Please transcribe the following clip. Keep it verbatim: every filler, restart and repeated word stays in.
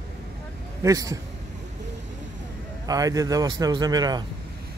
Niste? Ajde da vas ne uznemiravam.